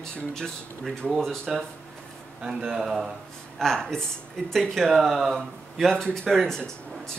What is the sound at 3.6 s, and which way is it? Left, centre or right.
Speech, centre.